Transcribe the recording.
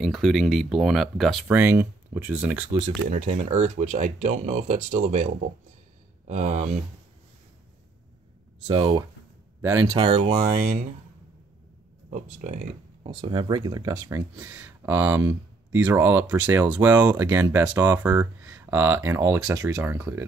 Including the blown up Gus Fring, which is an exclusive to Entertainment Earth, which I don't know if that's still available. So that entire line. Oops, do I also have regular Gus Fring? These are all up for sale as well. Again, best offer, and all accessories are included.